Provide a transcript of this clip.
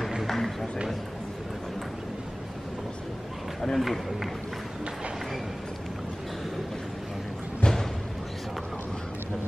Allez, on y va.